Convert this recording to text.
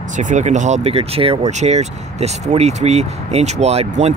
So if you're looking to haul a bigger chair or chairs, this 43-inch wide,